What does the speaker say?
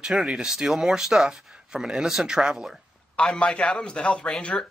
Opportunity to steal more stuff from an innocent traveler. I'm Mike Adams, the Health Ranger.